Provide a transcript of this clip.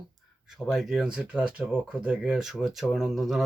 সবাইকে এনসি ট্রাস্টের পক্ষ থেকে শুভেচ্ছা অভিনন্দন জানাচ্ছি।